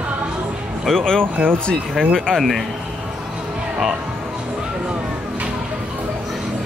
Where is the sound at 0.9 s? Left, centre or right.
Centre.